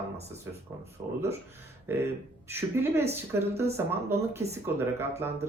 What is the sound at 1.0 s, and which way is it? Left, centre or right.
Speech, centre.